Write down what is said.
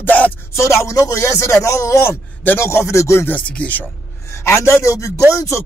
That so that we no go hear say they don't run, they don't come for the go investigation. And then they'll be going to.